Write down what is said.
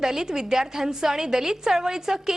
दलित विद्यार्थ्यांचं आणि दलित चळवळीचं.